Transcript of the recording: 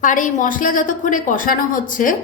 আর এই মশলা যতক্ষণে কষানো হচ্ছে,